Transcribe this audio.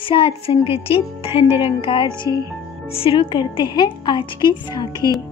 सात संगत जी, धन निरंकार जी। शुरू करते हैं आज की साखी।